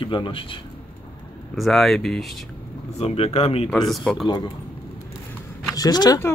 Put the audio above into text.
Kibla nosić. Zajebiście. Z zombiakami to jest Bardzo spoko. Logo. Coś jeszcze? No i to.